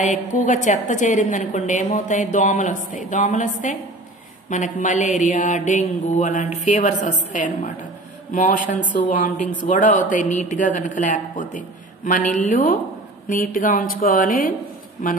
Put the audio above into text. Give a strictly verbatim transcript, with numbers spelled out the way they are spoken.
ఎక్కువగా చెత్త చేరిందనుకోండి ఏమవుతాయి? దోమలు వస్తాయి. దోమలు వస్తే మనకు మలేరియా, డెంగ్యూ అలాంటి ఫీవర్స్ వస్తాయి అన్నమాట. మోషన్స్, వామిటింగ్స్ కూడా అవుతాయి నీట్గా కనుక లేకపోతే. మన ఇల్లు నీట్గా ఉంచుకోవాలి. మన.